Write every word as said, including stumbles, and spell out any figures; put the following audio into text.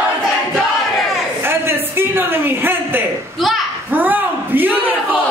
And daughters. El destino de mi gente. Black, brown, beautiful.